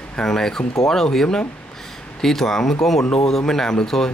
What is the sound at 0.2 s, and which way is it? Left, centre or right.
Speech, centre.